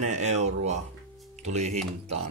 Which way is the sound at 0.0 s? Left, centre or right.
Right.